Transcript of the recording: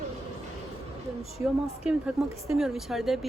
Dönüşüyor. Maskemi takmak istemiyorum. İçeride bir